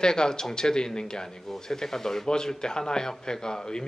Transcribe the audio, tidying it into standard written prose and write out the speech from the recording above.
세대가 정체돼 있는 게 아니고 세대가 넓어질 때 하나의 협회가 의미.